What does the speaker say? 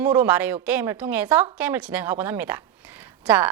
몸으로 말해요 게임을 통해서 게임을 진행하곤 합니다. 자,